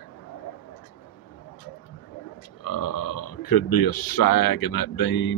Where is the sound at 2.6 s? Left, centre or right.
Left.